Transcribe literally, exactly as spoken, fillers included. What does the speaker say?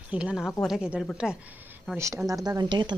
ಇಲ್ಲ ನಾಲ್ಕೂವರೆಗೆ ಎದ್ದೇಳ್ಬಿಟ್ರೆ ನೋಡಿ ಇಷ್ಟೇ, ಒಂದು ಅರ್ಧ ಗಂಟೆಗೆ.